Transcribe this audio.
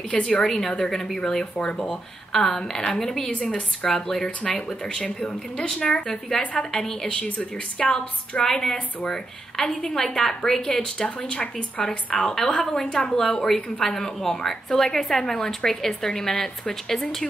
Because you already know they're gonna be really affordable. And I'm gonna be using this scrub later tonight with their shampoo and conditioner. So if you guys have any issues with your scalps, dryness, or anything like that, breakage, definitely check these products out. I will have a link down below, or you can find them at Walmart. So like I said, my lunch break is 30 minutes, which isn't too